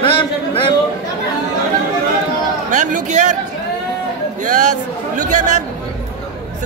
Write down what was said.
Ma'am, ma'am. Ma'am, look here. Yes, look here, ma'am.